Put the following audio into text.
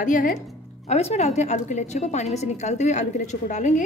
दिया है। अब इसमें डालते हैं आलू के लच्छे को। पानी में से निकालते हुए आलू के लच्छे को डालेंगे।